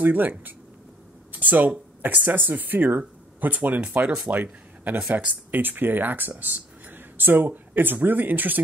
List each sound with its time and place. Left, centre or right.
0.0 s speech: right